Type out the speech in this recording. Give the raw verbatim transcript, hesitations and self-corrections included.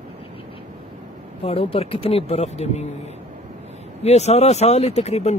पहाड़ों पर कितनी बर्फ़ जमी हुई है। ये सारा साल ही तकरीबन।